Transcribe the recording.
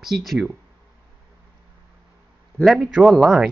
PQ. Let me draw a line.